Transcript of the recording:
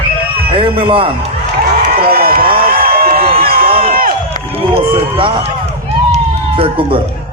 Hey, Milan. Um abraço, por estar e vou aceitar. Fica com Deus.